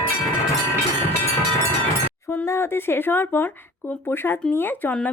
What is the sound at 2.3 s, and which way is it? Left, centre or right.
A woman's voice, left.